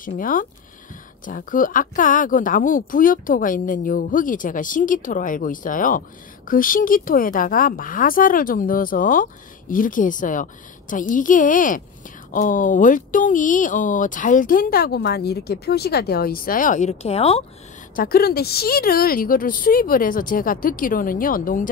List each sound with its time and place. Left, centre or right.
0.0 s a woman's voice: left
17.9 s a woman's voice: left